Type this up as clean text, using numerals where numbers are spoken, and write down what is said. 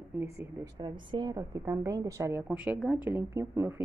Nesses dois travesseiros aqui também, deixarei aconchegante, limpinho, pro meu filho.